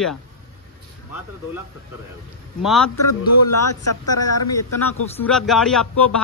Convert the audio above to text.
मात्र 2,70,000। मात्र 2,70,000 में इतना खूबसूरत गाड़ी आपको।